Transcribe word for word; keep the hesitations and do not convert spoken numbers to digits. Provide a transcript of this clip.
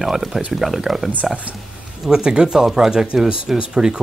No other place we'd rather go than Seth. With the Goodfellow Project, it was, it was pretty cool.